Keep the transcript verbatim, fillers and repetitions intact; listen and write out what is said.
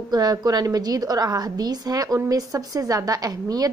कुरान मजीद और अहादीस हैं, उनमें सबसे ज़्यादा अहमियत।